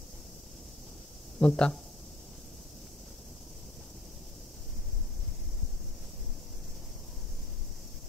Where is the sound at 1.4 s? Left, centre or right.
Left.